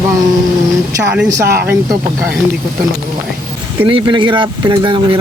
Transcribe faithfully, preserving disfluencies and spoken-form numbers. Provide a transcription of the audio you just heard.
Bang challenge sa akin to pagka hindi ko to nagawa eh. Tingnan yung pinaghirap, pinagdaan ko.